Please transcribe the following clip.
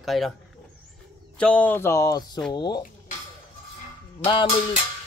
Cây rồi. Cho giò số 30.